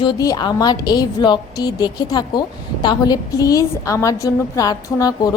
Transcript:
যদি আমার এই ভ্লগটি দেখে থাকো তাহলে প্লিজ আমার জন্য প্রার্থনা করো।